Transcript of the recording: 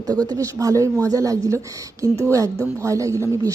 করতে করতে বেশ ভালোই মজা লাগছিলো, কিন্তু একদম ভয় লাগছিলো। আমি।